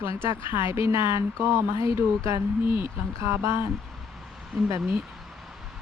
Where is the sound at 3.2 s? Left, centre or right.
Right.